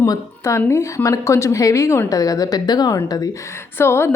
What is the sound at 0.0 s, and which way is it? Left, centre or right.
A woman's voice, left.